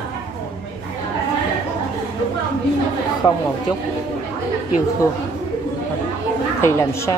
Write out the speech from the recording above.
Không một chút yêu thương thì làm sao?